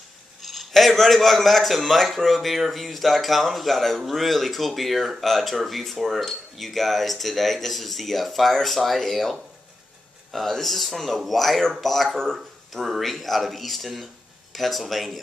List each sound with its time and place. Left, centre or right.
0.4 s a man's voice: centre
12.8 s a man's voice: centre